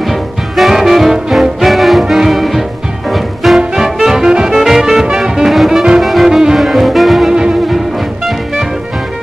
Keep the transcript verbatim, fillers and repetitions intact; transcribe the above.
(no speech)